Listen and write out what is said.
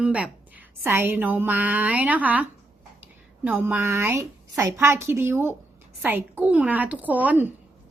แบบใส่หน่อไม้นะคะ หน่อไม้ใส่ผ้าคีริ้ว ใส่กุ้งนะคะทุกคน